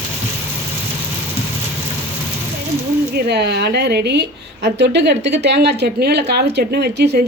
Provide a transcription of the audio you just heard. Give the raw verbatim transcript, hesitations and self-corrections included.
முருங்கைக்கீரை அடை ரெடி. அது தொட்டுக்கிறதுக்கு தேங்காய் சட்னியோ இல்லை கார சட்னியோ வச்சு செஞ்சு.